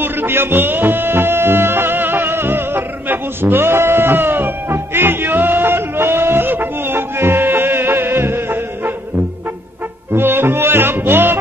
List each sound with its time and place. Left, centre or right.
0.0 s music: right
10.1 s music: right